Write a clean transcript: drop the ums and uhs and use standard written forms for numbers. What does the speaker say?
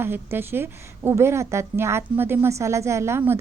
आहेत ते असे उभे राहतात आणि आतमध्ये मसाला जायला मदत.